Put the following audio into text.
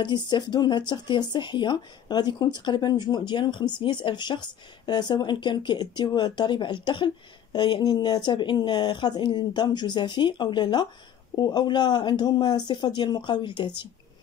غادي يستافدوا من هذه التغطية الصحية. غادي يكون تقريبا المجموع ديالهم 500 الف شخص، سواء كانوا كيأديو الضريبة على الدخل، يعني تابعين خاضعين للنظام الجزافي او لا لا، او لا عندهم صفة ديال مقاول ذاتي.